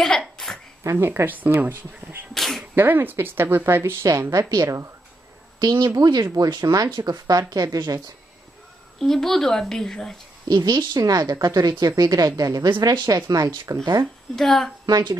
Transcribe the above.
А мне кажется, не очень хорошо. Давай мы теперь с тобой пообещаем. Во-первых, ты не будешь больше мальчиков в парке обижать. Не буду обижать. И вещи надо, которые тебе поиграть дали, возвращать мальчикам, да? Да. Мальчик.